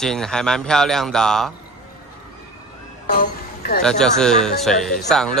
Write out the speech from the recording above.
景还蛮漂亮的哦。这就是水上乐。